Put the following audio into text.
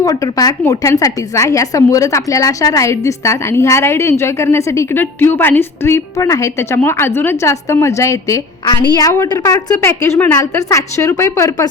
Water park मोठ्यांसाठीचा. या समोरच आपल्याला अशा राईड दिसतात आणि ह्या राईड एन्जॉय करण्यासाठी इकडे ट्यूब आणि स्ट्रीप पण आहेत, त्याच्यामुळे अजूनच जास्त मजा येते. आणि या वॉटर पार्कचं पॅकेज म्हणाल तर 700 रुपये पर.